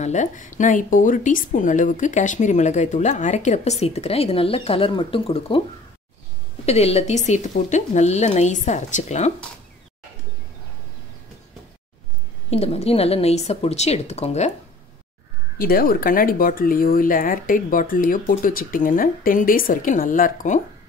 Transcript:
நான் இப்போ ஒரு டீஸ்பூன் அளவுக்கு காஷ்மீரி மிளகாய் தூளை அரைக்கிறப்ப சேர்த்துக்கிறேன். இது நல்ல கலர் மட்டும் கொடுக்கும். இப்போ இது எல்லாத்தையும் சேர்த்து போட்டு நல்லா நைஸாக அரைச்சிக்கலாம். இந்த மாதிரி நல்லா நைஸாக பொடிச்சு எடுத்துக்கோங்க. இதை ஒரு கண்ணாடி பாட்டில்லையோ இல்லை ஏர்டைட் பாட்டில்லையோ போட்டு வச்சுக்கிட்டிங்கன்னா 10 டேஸ் வரைக்கும் நல்லாயிருக்கும்.